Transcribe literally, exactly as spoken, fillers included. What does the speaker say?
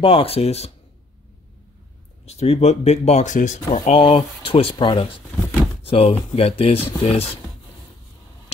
Boxes, these three big boxes are all Twist products. So you got this, this,